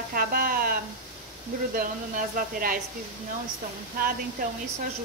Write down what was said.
Acaba grudando nas laterais que não estão untadas, então isso ajuda.